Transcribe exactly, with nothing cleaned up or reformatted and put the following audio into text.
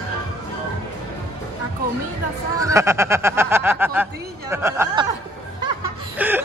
A comida, ¿sabes? A, a costilla, ¿verdad?